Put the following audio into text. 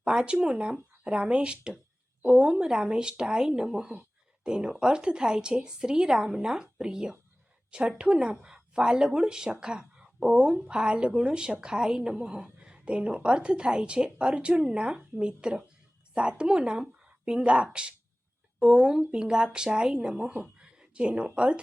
પાંચમું નામ રામેષ્ટ. ઓમ રામેષ્ટાય નમઃ. તેનો અર્થ થાય છે શ્રી રામના પ્રિય. છઠ્ઠું નામ ફાલ્ગુણ સખા. ઓમ ફાલ્ગુણ સખાય નમઃ. તેનો અર્થ થાય છે અર્જુનના મિત્ર. સાતમું નામ પિંગાક્ષ. ઓમ પિંગાક્ષાય નમઃ. જેનો અર્થ